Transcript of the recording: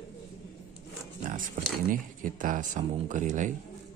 Nah, seperti ini kita sambung ke relay.